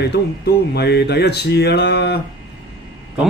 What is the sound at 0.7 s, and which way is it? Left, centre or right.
Speech, left.